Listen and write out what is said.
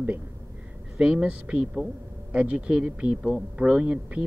Famous people, educated people, brilliant people.